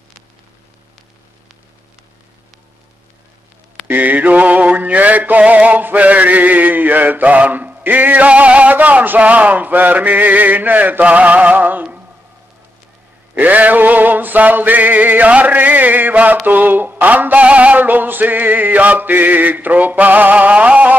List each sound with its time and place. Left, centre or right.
3.8 s mantra: right
13.3 s mantra: right